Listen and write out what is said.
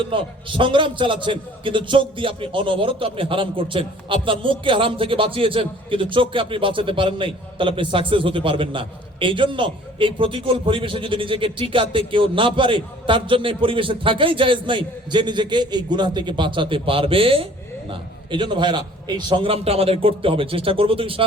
জন্য সংগ্রাম চালাচ্ছেন, কিন্তু চোখ দিয়ে আপনি অনবরত আপনি হারাম করছেন। আপনার মুখকে হারাম থেকে বাঁচিয়েছেন, কিন্তু চোখকে আপনি বাঁচাতে পারেন নাই, তাহলে আপনি সাকসেস হতে পারবেন না। এই জন্য এই প্রতিকূল পরিবেশে যদি নিজেকে টিকাতে কেউ না পারে, তার জন্য এই পরিবেশে থাকাই জায়েজ নাই যে নিজেকে এই গুনাহ থেকে বাঁচাতে পারবে না। এই জন্য ভাইরা, এই সংগ্রামটা আমাদের করতে হবে। চেষ্টা করবো তো ইনশাআল্লাহ।